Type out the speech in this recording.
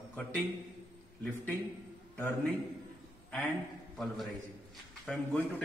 Cutting, lifting, turning and pulverizing. So I am going to